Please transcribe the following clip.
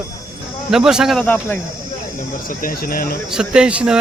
Number सांगा दादा आपला एकदा. नंबर 8799. 87.